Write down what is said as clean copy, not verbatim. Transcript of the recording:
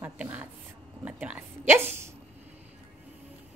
待ってます。待ってます。よし。